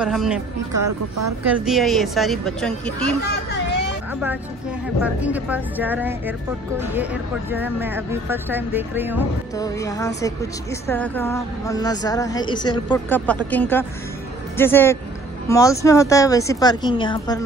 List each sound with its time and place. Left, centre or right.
0.0 s speech: centre
0.7 s a woman's voice: right
1.4 s speech: centre
3.4 s a sound: left
4.1 s a sound: centre
5.0 s speech: centre
9.6 s a woman's voice: centre